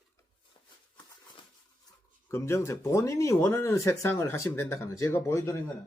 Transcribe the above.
검정색, 본인이 원하는 색상을 하시면 된다 하는 거예요. 제가 보여드린 거는.